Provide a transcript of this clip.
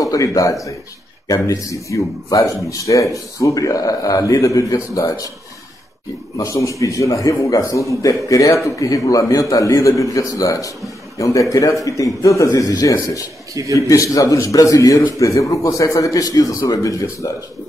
Autoridades aí, Gabinete Civil, vários ministérios, sobre a Lei da Biodiversidade. Nós estamos pedindo a revogação do decreto que regulamenta a Lei da Biodiversidade. É um decreto que tem tantas exigências que pesquisadores brasileiros, por exemplo, não conseguem fazer pesquisa sobre a biodiversidade.